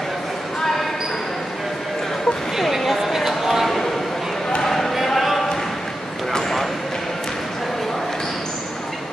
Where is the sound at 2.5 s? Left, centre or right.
Centre.